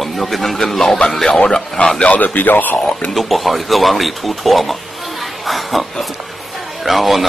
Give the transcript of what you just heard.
我们都能跟老板聊着啊，聊得比较好，人都不好意思往里吐唾沫。然后呢？